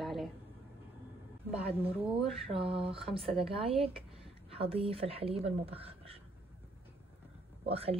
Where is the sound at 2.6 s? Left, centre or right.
Right.